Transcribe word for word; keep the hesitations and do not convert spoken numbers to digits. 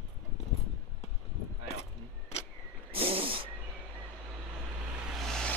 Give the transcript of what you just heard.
Ah ja. Hm.